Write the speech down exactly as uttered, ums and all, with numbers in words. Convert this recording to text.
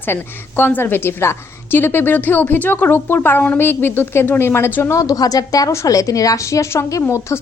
কনজারভেটিভরা। টিউলিপের বিরুদ্ধে অভিযোগ, রূপপুর পারমাণবিক বিদ্যুৎ কেন্দ্র নির্মাণের জন্য দু হাজার তেরো সালে তিনি রাশিয়ার সঙ্গে মধ্যস্থ।